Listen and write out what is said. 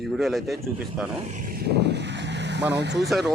ఈ వీడియోలో అయితే చూపిస్తాను. మనం చూసే.